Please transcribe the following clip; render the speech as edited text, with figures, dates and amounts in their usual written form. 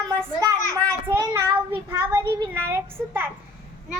नमस्कार, माझे नाव विभावरी विनायक सुतार.